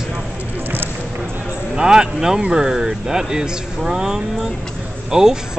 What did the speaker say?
Not numbered. That is from 05.